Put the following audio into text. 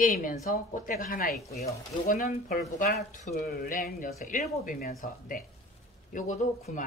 개이면서 꽃대가 하나 있고요. 요거는 벌브가 둘, 넷, 여섯, 일곱이면서 네, 요거도 9만.